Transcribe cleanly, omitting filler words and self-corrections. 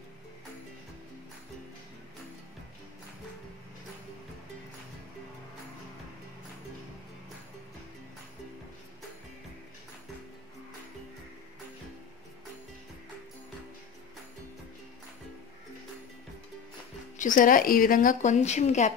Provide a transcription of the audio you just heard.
చూసారా, ఈ విధంగా కొంచెం గ్యాప్.